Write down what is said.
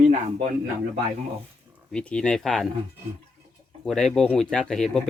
มีน้ำบ่อนน้ำระบายของเอา วิธีในพราน ผู้ใดบ่ฮู้จักก็เฮ็ดบ่